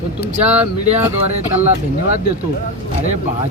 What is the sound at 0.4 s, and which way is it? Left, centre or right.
Speech, centre.